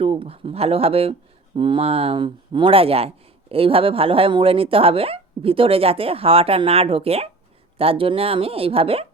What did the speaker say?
একটু ভালোভাবে মোড়া যায়। এইভাবে ভালোভাবে মুড়ে নিতে হবে, ভিতরে যাতে হাওয়াটা না ঢোকে, তার জন্যে আমি এইভাবে।